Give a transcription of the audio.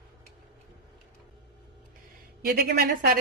ये देखिए मैंने सारे